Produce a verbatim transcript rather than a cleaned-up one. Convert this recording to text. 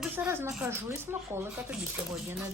Зараз накажу і смаколика тобі сьогодні не.